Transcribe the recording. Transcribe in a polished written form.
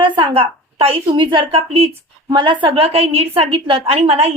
सांगा ताई, तुम्ही जर का प्लीज मला सगळं काही नीट सांगितलं आणि मला.